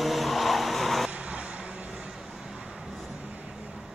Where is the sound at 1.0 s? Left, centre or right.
Right.